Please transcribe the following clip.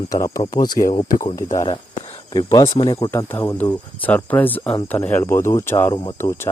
ಪ್ರಪೋಸ್ಗೆ ಒಪ್ಪಿಕೊಂಡಿದ್ದಾರೆ. Big boss ಮನೆ ಕೊಟ್ಟಂತಹ ಒಂದು ಸರ್ಪ್ರೈಸ್ ಅಂತಲೇ ಹೇಳ್ಬೋದು ಚಾರು ಮತ್ತು.